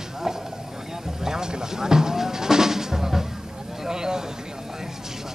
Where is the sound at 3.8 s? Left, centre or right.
Right.